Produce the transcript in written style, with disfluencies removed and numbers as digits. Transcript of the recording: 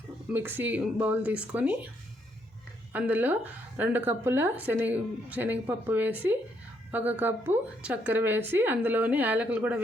Mixie bowl తీసుకొని అందులో 2 కప్పుల శనగపప్పు వేసి, 1 కప్పు చక్కెర వేసి, అందులోనే యాలకులు కూడా.